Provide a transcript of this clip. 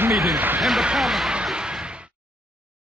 Meeting in the Parliament.